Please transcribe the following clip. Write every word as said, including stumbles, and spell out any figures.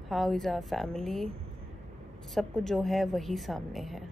How is our family? सब कुछ जो है वही सामने है।